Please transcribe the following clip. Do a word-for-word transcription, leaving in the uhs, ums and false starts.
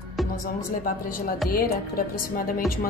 Nós vamos levar para a geladeira por aproximadamente uma